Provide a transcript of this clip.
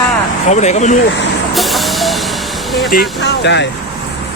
เขาไปไหนก็ไม่รู้ จริงใช่